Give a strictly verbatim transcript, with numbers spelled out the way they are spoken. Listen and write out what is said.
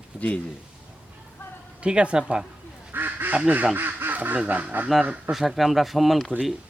জি জি। ঠিক আছে আপা, আপনি যান, আপনি যান। আপনার পোশাকটা আমরা সম্মান করি।